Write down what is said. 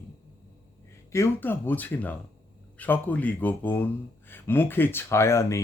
কেউ তা বোঝে না, সকলই গোপন, মুখে ছায়া নেই।